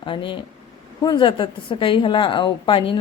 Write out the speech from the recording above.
आणि होऊन जातात. तसं काही ह्याला पाणी.